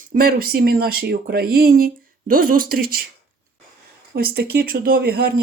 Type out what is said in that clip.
Миру всім і нашій Україні. До зустрічі! Ось такі чудові гарні.